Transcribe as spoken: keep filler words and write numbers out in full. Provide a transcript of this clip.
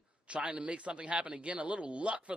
Trying to make something happen again. A little luck for